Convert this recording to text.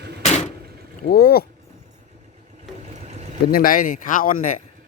โอ้ เป็นยังไงนี่ขาอ่อนแท้